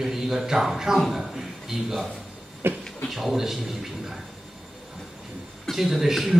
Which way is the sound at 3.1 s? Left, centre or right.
Centre.